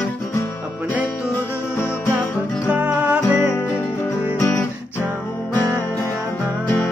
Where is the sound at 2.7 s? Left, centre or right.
Right.